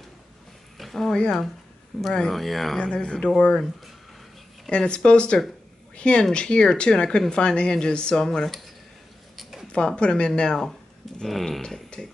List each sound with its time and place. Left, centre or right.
0.7 s a sound: centre
1.9 s speech: centre
2.8 s speech: left
4.6 s speech: left
9.4 s zipper: centre
9.7 s speech: left
11.2 s speech: centre
11.6 s speech: centre